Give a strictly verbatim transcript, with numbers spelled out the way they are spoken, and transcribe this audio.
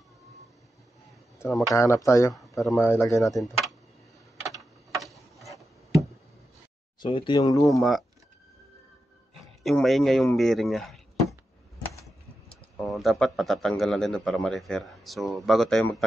Ito na, makahanap tayo para mailagay natin to. So ito yung luma, yung maingay yung bearing niya. O, dapat patatanggal natin ito para ma-repair. So bago tayo magtanggal